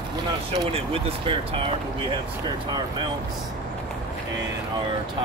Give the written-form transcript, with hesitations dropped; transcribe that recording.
We're not showing it with the spare tire, but we have spare tire mounts and our tire.